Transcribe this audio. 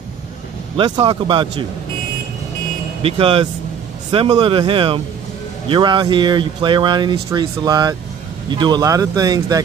Let's talk about you. Because similar to him, you're out here, you play around in these streets a lot, you do a lot of things that